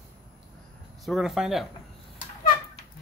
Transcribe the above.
So we're going to find out.